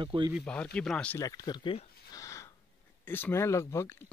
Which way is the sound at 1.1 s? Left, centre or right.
Left.